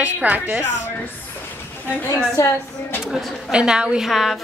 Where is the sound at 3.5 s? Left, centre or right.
Centre.